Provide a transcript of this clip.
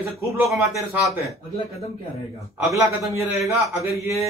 ऐसे खूब लोग हमारे तेरे साथ हैं। अगला कदम क्या रहेगा? अगला कदम ये रहेगा, अगर ये